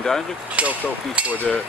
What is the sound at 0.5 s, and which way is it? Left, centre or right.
Speech, right.